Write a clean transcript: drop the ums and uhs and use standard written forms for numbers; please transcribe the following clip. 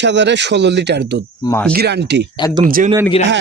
হাজারে 16 লিটার দুধ গ্যারান্টি, একদম জেনুইন গ্যারান্টি।